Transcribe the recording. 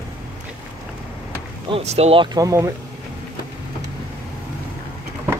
Oh, it's still locked. One moment.